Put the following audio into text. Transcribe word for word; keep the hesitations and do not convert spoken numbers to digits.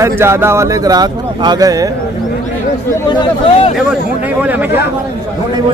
ज्यादा वाले ग्राहक आ गए हैं। देखो झूठ नहीं बोले भैया, झूठ नहीं बोले।